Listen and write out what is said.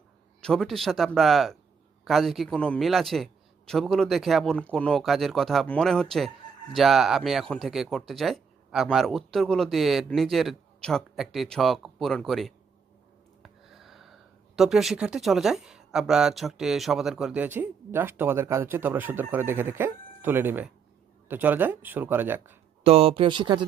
ছবিটির সাথে আমরা কাজে কি কোনো মিল আছে? ছবিগুলো দেখে এমন কোনো কাজের কথা মনে হচ্ছে যা আমি এখন থেকে করতে চাই? আমার উত্তরগুলো দিয়ে নিজের ছক একটি ছক পূরণ করি। তো প্রিয় শিক্ষার্থী, চলো যাই, আমরা ছকটি সমাধান করে দিয়েছি। জাস্ট তোমাদের কাজ হচ্ছে তোমরা সুন্দর করে দেখে দেখে তুলে নেবে। তো চলো যাই, শুরু করা যাক। তো প্রিয় শিক্ষার্থী।